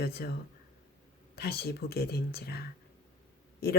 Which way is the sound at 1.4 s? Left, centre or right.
Left.